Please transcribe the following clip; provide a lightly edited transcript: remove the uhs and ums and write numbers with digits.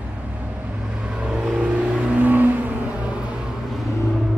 (no speech)